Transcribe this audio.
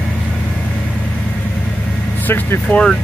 64